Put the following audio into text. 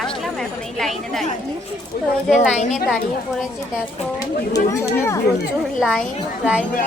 আসলাম, এখন এই লাইনে দাঁড়িয়ে। তো এই যে লাইনে দাঁড়িয়ে পড়েছি, দেখো পিছনে প্রচুর লাইন, প্রায়।